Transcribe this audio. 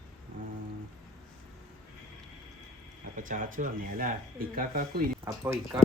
അപ്പൊ ചാച്ചു പറഞ്ഞല്ലേ ഇക്കാക്കാക്കും. അപ്പൊ ഇക്കാ.